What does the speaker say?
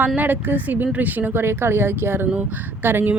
അന്നിടക്ക് സിബിൻ ഋഷിനെ കുറേ കളിയാക്കിയായിരുന്നു, കരഞ്ഞു.